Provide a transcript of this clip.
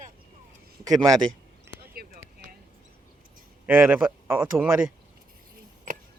ขึ้นมาดิ เออเดี๋ยวเอาถุงมาดิ